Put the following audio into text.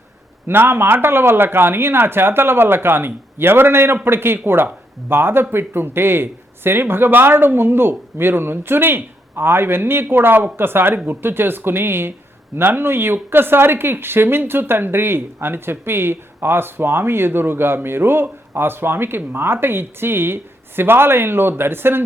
నా మాటల వల్ల కానీ నా చేతల వల్ల కానీ ఎవరినైనప్పటికీ కూడా బాధ పెట్టుంటే శని భగవానుడు ముందు మీరు నుంచుని ఇవన్నీ కూడా ఒక్కసారి గుర్తు చేసుకుని నన్ను ఈ ఒక్కసారికి క్షమించు తండ్రి అని చెప్పి ఆ స్వామి ఎదురుగా మీరు ఆ స్వామికి మాట ఇచ్చి శివాలయంలో దర్శనం.